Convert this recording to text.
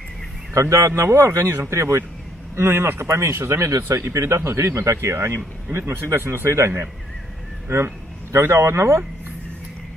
Когда одного организм требует, ну, немножко поменьше замедлиться и передохнуть, ритмы такие, ритмы всегда синусоидальные. Когда у одного